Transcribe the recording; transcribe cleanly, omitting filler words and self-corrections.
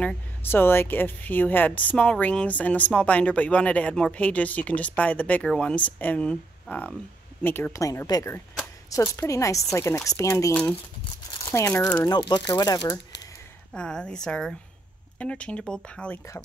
So like if you had small rings and a small binder, but you wanted to add more pages, you can just buy the bigger ones and make your planner bigger. So it's pretty nice. It's like an expanding planner or notebook or whatever. These are interchangeable poly covers.